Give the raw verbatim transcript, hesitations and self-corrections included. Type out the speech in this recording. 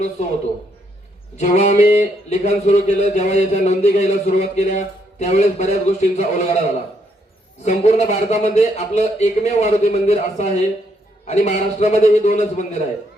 उत्सव होतो. जेव्हा आम्ही लिखाण सुरू केलं, जेव्हा याच्या नोंदी घ्यायला सुरुवात केल्या, त्यावेळेस बऱ्याच गोष्टींचा उलगडा झाला. संपूर्ण भारतामध्ये आपलं एकमेव मारुती मंदिर असं आहे आणि महाराष्ट्रामध्ये ही दोनच मंदिर आहेत.